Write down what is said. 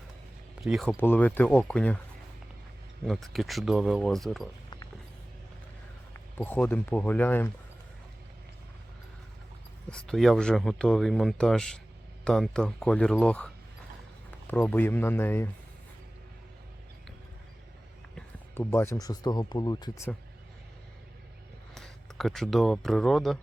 Приїхав половити окуня на таке чудове озеро. Походимо, погуляємо. Стояв вже готовий монтаж танта колір лох. Пробуємо на неї. Побачимо, що з того вийде. Така чудова природа.